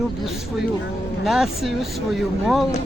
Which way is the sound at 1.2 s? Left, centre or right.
Centre.